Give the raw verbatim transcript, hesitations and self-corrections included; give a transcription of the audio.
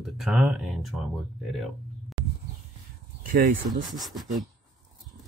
The car and try and work that out. Okay, so this is the big